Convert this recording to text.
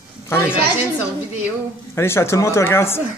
Allez, Imagine son vidéo. Allez, Charles, tout le monde te regarde.